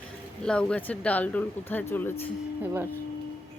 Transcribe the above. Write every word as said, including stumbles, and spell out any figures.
লাউ গাছের ডাল ডোল কোথায় চলেছে এবার।